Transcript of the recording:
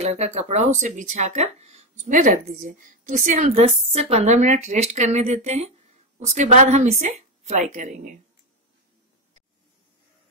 Colour का कपड़ा हो उसे बिछाकर उसमें रख दीजिए। तो इसे हम 10 से 15 मिनट रेस्ट करने देते हैं। उसके बाद हम इसे फ्राई करेंगे।